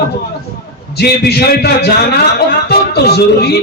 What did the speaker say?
যে বিষয়টা জানা অত্যন্ত জরুরি।